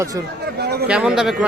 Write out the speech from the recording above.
বাছুর কেমন দামে ক্রয়?